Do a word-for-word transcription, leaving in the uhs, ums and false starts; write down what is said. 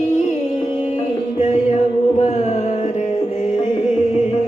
ದಯವು ಬಾರದೆ.